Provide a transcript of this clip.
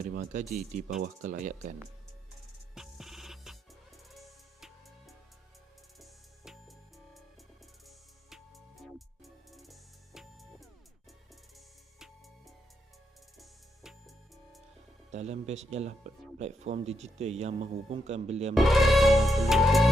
Menerima gaji di bawah kelayakan. TalentBase ialah platform digital yang menghubungkan belia Malaysia dengan peluang kerja.